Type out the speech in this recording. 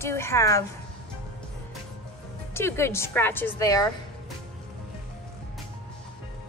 Do have two good scratches there.